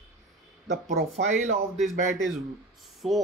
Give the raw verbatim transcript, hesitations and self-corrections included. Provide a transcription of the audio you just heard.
The profile of this bat is so.